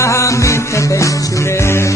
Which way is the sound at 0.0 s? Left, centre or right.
Left.